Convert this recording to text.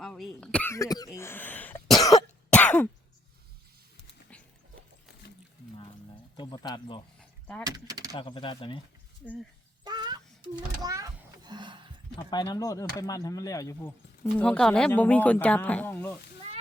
เอาเอง เลือกเอง นานแล้วตัวบ่ตัดบ่ ตัด ตัดก็ไปตัดแต่นี้ เอาไปน้ำโลดเออไปมัดให้มันแล้วอยู่ผู้ ของเก่าแล้วบ่มีคนจับให้ ห้องโลด